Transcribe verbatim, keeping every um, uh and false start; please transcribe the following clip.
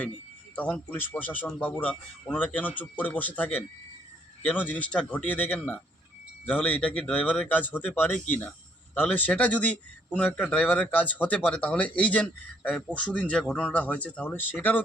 হয়নি। তখন পুলিশ প্রশাসন বাবুরা ওনারা কেন চুপ করে বসে থাকেন? কেন জিনিসটা ঘটিয়ে দেখেন না? তাহলে এটা কি ড্রাইভারের কাজ হতে পারে কি না? তাহলে সেটা যদি কোনো একটা ড্রাইভারের কাজ হতে পারে, তাহলে এই যে পরশুদিন যে ঘটনাটা হয়েছে, তাহলে সেটারও।